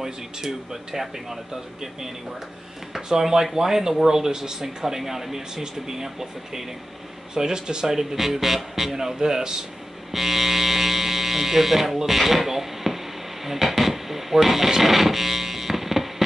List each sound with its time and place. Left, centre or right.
0.0 s speech: centre
3.1 s speech: centre
7.9 s speech: centre
8.9 s speech: centre
10.1 s speech: centre
13.5 s a sound: centre